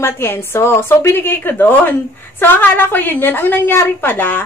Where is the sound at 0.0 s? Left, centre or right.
Left.